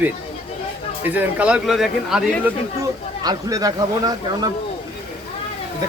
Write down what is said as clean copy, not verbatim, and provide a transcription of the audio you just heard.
এই যে কালারগুলো দেখেন, আর এগুলো কিন্তু আর খুলে দেখাবো না, কেননা।